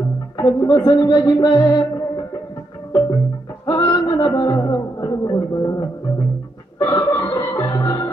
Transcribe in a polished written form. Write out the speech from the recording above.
Masani bɛ jimɛ. An kana bara.